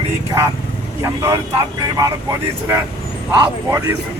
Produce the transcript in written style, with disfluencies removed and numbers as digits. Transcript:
തെളിയിക്കാൻ എന്തോ ഒരു താല്പര്യമാണ് പോലീസിന്. ആ പോലീസിന്.